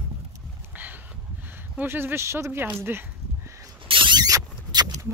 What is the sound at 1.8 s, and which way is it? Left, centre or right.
Speech, right.